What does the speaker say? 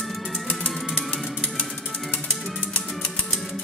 (no speech)